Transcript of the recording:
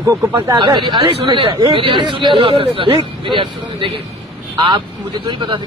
को पता अगर एक मिनट, एक देखिए, आप मुझे तो नहीं पता।